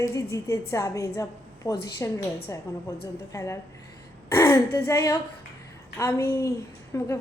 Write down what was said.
জিতে যাবে, যা পজিশন রয়েছে এখনও পর্যন্ত খেলার। তো যাই হোক, আমি মুখে।